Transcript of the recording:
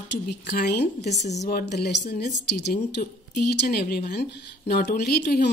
To be kind. This is what the lesson is teaching to each and everyone, not only to human.